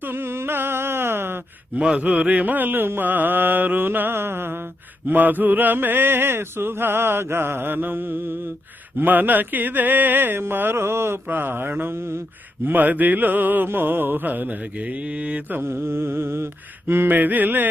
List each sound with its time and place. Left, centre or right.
0.1 s a sound: right
2.0 s mantra: right
5.0 s mantra: right
11.2 s mantra: right
15.5 s mantra: right